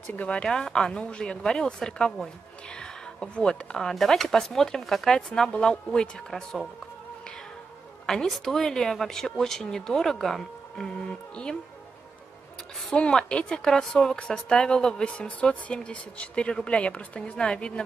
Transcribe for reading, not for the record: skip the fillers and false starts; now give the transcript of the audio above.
Говоря, ну уже я говорила, 40-й. Вот, давайте посмотрим, какая цена была у этих кроссовок. Они стоили вообще очень недорого, и сумма этих кроссовок составила 874 рубля. Я просто не знаю, видно.